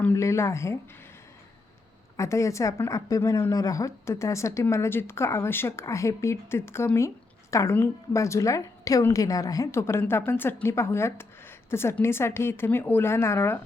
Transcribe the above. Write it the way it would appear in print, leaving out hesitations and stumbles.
आंबलेला आहे. आता याचे आपण आप्पे बनवणार आहोत. तर त्यासाठी मला जितकं आवश्यक आहे पीठ तितकं मी काढून बाजूला ठेवून घेणार आहे. तोपर्यंत आपण चटणी पाहूयात. तर चटणीसाठी इथे मी ओला नारळ.